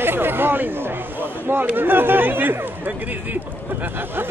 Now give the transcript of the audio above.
Molim te. Molim te. Grizi.